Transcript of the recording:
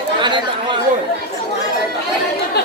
Anh tặng hoa thôi.